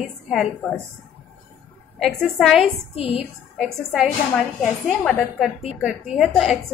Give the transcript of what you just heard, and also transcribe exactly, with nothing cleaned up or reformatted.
Help us. Exercise keeps, exercise हमारी कैसे मदद करती करती है? तो।